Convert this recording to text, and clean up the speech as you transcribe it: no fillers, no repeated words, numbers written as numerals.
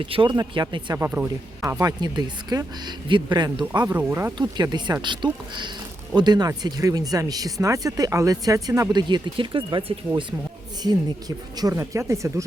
Чорна п'ятниця в Аврорі. А ватні диски від бренду Аврора. Тут 50 штук, 11 гривень замість 16, але ця ціна буде діяти тільки з 28-го. Цінників. Чорна п'ятниця дуже.